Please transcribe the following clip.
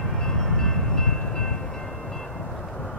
(no speech)